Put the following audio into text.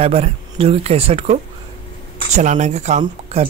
Driver है जो कि कैसेट को चलाने का काम करता।